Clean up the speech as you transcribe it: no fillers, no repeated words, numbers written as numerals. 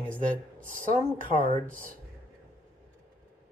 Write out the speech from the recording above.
Is that some cards